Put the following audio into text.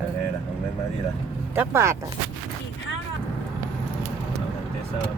แน่ละ เอาเงินมาติล่ะ จักบาทอะ อีก 500 เอาเงินเตเซอร์